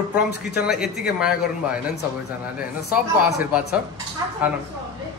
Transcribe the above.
प्रम्स किचनलाई यतिकै माया गर्नु भएन नि सबैजनाले हैन, सबको आशीर्वाद छ। खाना।